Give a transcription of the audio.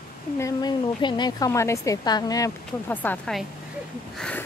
แม่ไม่รู้เพียงแน่เข้ามาในเสียตังค์แน่พูดภาษาไทย。